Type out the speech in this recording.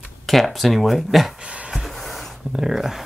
Caps, anyway. They're